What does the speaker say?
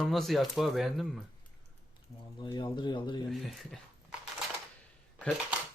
Nasıl Yakup abi, beğendin mi? Vallahi yaldır yaldır yanıyor.